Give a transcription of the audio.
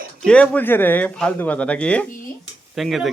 কে বলছে রে ফালতু কথাটা কি? চেঙ্গে।